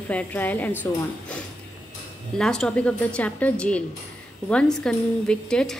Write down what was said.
Fair trial, and so on. Last topic of the chapter, jail. Once convicted,